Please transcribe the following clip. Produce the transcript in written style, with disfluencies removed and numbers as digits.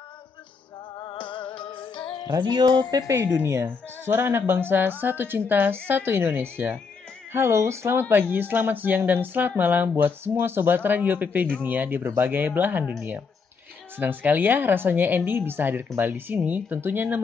Radio PPI Dunia, suara anak bangsa, satu cinta, satu Indonesia. Halo, selamat pagi, selamat siang, dan selamat malam buat semua sobat Radio PPI Dunia di berbagai belahan dunia. Senang sekali ya rasanya Andy bisa hadir kembali di sini, tentunya.